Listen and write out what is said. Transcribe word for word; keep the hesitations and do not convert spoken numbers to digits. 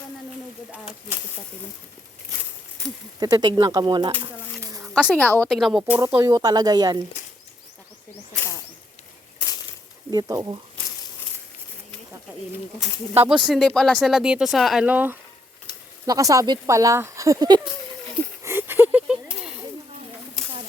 Nanunugod ahas dito sa Pinas. Tititignan ka muna. Kasi nga, oh, tignan mo, puro tuyo talaga yan. Takot sila sa tao. Dito, oh. Kakainin kasi sila. Tapos hindi pala sila dito sa ano, nakasabit pala.